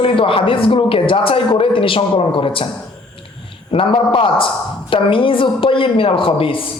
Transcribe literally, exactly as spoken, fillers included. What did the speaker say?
হাদিসগুলোকে যাচাই করে তিনি সংকলন করেছেন। নাম্বার পাঁচ, তামিজুত তাইয়িব মিনাল খবিস।